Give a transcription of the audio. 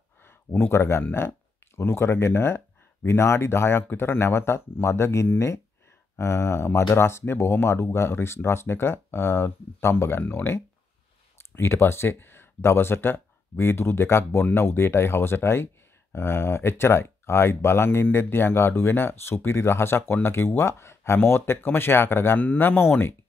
උණු කරගන්න. උණු කරගෙන විනාඩි 10ක් විතර නැවතත් මද ගින්නේ, මද රස්නේ, බොහොම අඩු රස්නෙක තම්බ ගන්න ඕනේ. ඊට පස්සේ දවසට වීදුරු දෙකක් බොන්න, උදේටයි හවසටයි. එච්චරයි. ආයිත් බලන් ඉඳෙද්දි ඇඟ අඩු වෙන සුපිරි රහසක් ඔන්න කිව්වා. හැමෝත් එක්කම ෂෙයා කරගන්නම ඕනේ.